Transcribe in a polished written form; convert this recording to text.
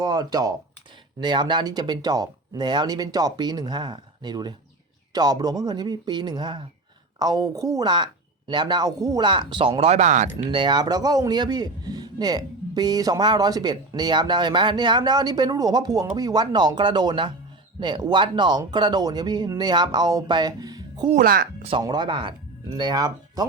ก็จอบ นะครับนะอันนี้จะเป็นจอบแนวนี้เป็นจอบปี15นี่ดูดิ จอบหลวงพ่อเงินที่พี่ปี15เอาคู่ละแล้วนะเอาคู่ละ200 บาทนะครับแล้วก็องค์นี้พี่เนี่ยปี2511นี่ครับนะเห็นไหมนี่ครับนะอันนี้เป็นหลวงพ่อพวงครับพี่วัดหนองกระโดนนะเนี่ยวัดหนองกระโดนเนี่ยพี่นี่ครับเอาไปคู่ละ200 บาทนะครับทอง